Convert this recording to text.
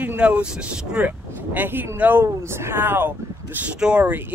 He knows the script and he knows how the story